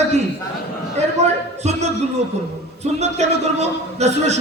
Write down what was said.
কি? এরপরে সুন্নত গুলো করবো। সুন্নত কেন করবো? রাসূলের।